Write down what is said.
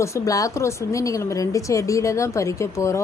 Rose, black rose வந்து இன்றைக்கி நம்ம ரெண்டு செடியில் தான் பறிக்க போகிறோம்.